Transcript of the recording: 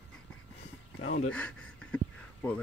Found it. Well,